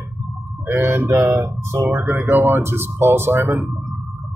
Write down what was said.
And so we're going to go on to Paul Simon.